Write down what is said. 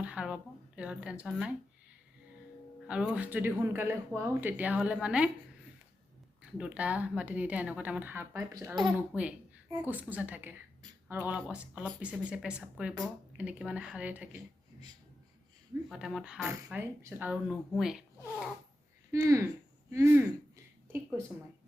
সাৰ পাব, তেতিয়াহ'লে টেনশ্যন নাই। আৰু যদি সোনকালে শুৱাওঁ, তেতিয়াহ'লে মানে 2টা বা 3টা এনেকুৱা টাইমত সাৰ পাই পিছত আৰু নুশুৱে, কোচমোচাই থাকে আৰু অলপ অলপ পিছে পিছে পেচাব কৰিব, এনেকৈ মানে সাৰে থাকে। টাইমত সাৰ পাই পিছত আৰু নুশুৱে। ঠিক কৈছোঁ মই।